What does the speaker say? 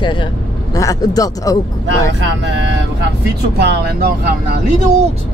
Zeggen. Nou, dat ook. Nou, we gaan de fiets ophalen en dan gaan we naar Lidl.